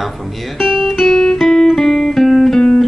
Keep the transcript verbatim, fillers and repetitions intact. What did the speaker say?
From here.